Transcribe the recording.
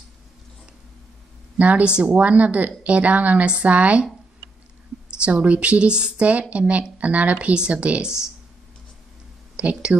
Now this is one of the add-on on the side. So repeat this step and make another piece of this. Take two.